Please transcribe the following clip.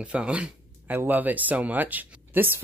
Phone. I love it so much. This